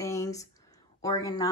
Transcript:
Things organized.